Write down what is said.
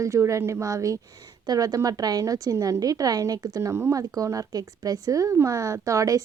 చూడండి మావి. తర్వాత మా ట్రైన్ వచ్చిందండి, ట్రైన్ ఎక్కుతున్నాము. మాది కోనార్క్ ఎక్స్ప్రెస్. మా థర్డ్.